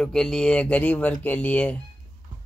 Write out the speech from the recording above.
के लिए, गरीब वर्ग के लिए।